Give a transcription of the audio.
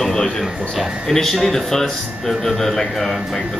Version of kosong. Yeah. Initially, the first, the like the